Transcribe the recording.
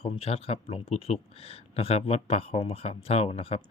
คมชัดครับหลวงปู่สุขนะครับ วัดปากคลองมะขามเท่านะครับ